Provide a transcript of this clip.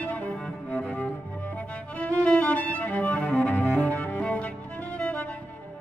(no speech)